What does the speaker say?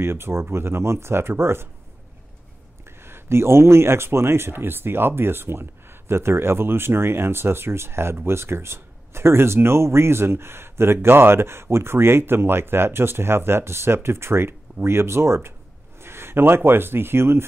Reabsorbed within a month after birth. The only explanation is the obvious one, that their evolutionary ancestors had whiskers. There is no reason that a god would create them like that just to have that deceptive trait reabsorbed. And likewise, the human